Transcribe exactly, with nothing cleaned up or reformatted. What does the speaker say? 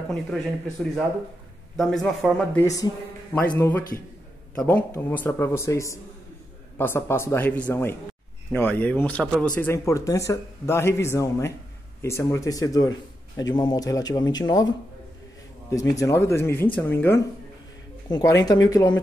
Com nitrogênio pressurizado da mesma forma desse mais novo aqui, tá bom? Então vou mostrar pra vocês passo a passo da revisão aí. Ó, e aí vou mostrar pra vocês a importância da revisão, né? Esse amortecedor é de uma moto relativamente nova, dois mil e dezenove ou dois mil e vinte, se eu não me engano, com quarenta mil quilômetros.